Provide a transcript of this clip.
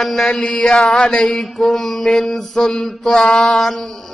لي عليكم من سلطان.